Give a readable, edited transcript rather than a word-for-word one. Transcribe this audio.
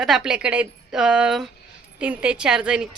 आपल्याकडे 3 ते 4 जणी.